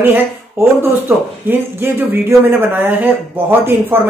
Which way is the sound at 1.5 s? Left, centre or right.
Right.